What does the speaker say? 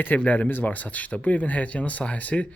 Evlərimiz var satışda. Bu evin həyətyanı sahəsi.